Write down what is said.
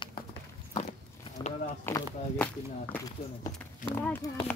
আমরা আসছি টার্গেট কিনে আসছি।